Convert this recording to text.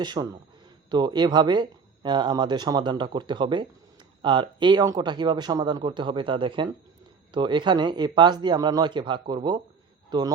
0। তো এভাবে আমাদের সমাধানটা করতে হবে। আর এই অঙ্কটা কিভাবে সমাধান করতে হবে তা দেখেন। তো এখানে এই 5 দিয়ে আমরা 9কে ভাগ করব। তো